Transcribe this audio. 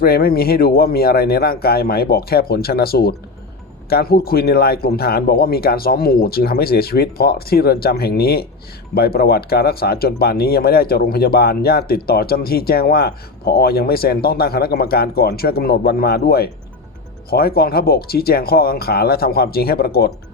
เรย์ไม่มีให้ดูว่ามีอะไรในร่างกายไหมบอกแค่ผลชันสูตร การพูดคุยในไลน์กลุ่มทหารบอกว่ามีการซ้อมหมู่จึงทำให้เสียชีวิตเพราะที่เรือนจำแห่งนี้ ใบประวัติการรักษาจนป่านนี้ยังไม่ได้จากโรงพยาบาลญาติติดต่อเจ้าหน้าที่แจ้งว่าผอ.ยังไม่เซ็นต้องตั้งคณะกรรมการก่อนช่วยกำหนดวันมาด้วย ขอให้กองทัพบกชี้แจงข้อกังขาและทำความจริงให้ปรากฏ